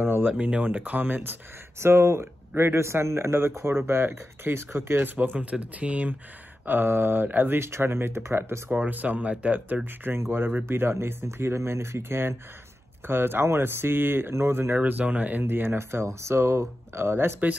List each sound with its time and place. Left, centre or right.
0.0 s a sound: right
0.3 s speech: right
5.4 s speech: right
6.6 s speech: right
8.8 s speech: right
10.1 s speech: right
14.3 s speech: right
14.8 s speech: right
15.4 s speech: right
16.1 s speech: right